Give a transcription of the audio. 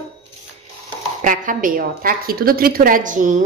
Pra caber, ó. Tá aqui tudo trituradinho.